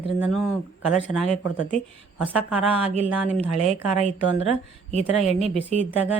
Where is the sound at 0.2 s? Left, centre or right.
Centre.